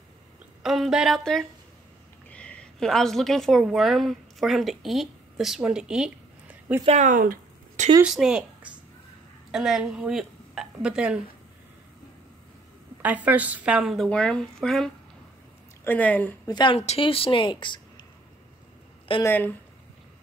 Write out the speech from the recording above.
Bed out there. And I was looking for a worm for him to eat, this one to eat. We found two snakes, and then but then I first found the worm for him, and then we found two snakes, and then.